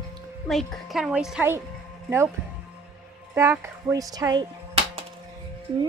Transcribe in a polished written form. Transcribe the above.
Like, kind of waist height. Nope. Back, waist height.